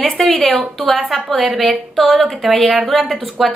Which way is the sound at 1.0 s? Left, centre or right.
Centre.